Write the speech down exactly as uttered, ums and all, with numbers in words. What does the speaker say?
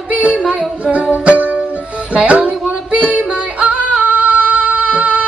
Be my own girl. And I only wanna be my own.